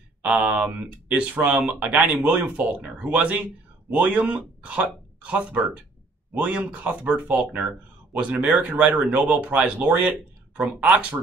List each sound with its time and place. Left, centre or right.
0.2 s speech: centre